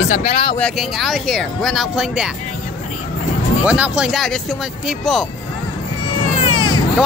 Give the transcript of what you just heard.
Isabella, we're getting out of here. We're not playing that. We're not playing that. There's too much people. Come